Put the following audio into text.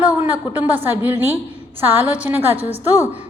ఉన్న కుటుంబ సభ్యుల్ని సాలోచనగా చూస్తూ.